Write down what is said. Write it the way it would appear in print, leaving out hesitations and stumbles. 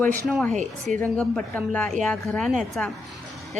वैष्णव आहे. श्रीरंगपट्टणमला या घराण्याचा.